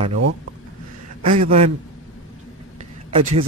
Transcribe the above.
خانوق. أيضا أجهزة.